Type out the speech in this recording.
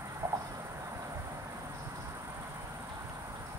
(no speech)